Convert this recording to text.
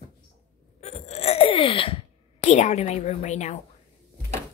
Ugh. Get out of my room right now.